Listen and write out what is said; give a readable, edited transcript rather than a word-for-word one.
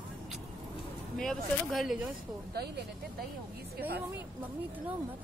मेरा बस तो घर ले जाओ इसको। दही ले लेते, दही होगी इसके पास। मम्मी मम्मी इतना मत।